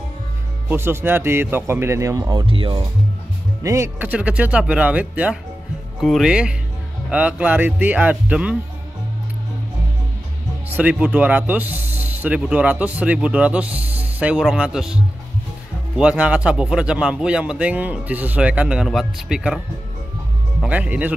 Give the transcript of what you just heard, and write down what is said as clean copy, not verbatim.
Khususnya di toko Millennium Audio. Ini kecil-kecil cabai rawit ya, gurih, clarity, adem, 1200, 1200, 1200, 1200. Buat ngangkat subwoofer aja mampu, yang penting disesuaikan dengan watt speaker. Oke, ini.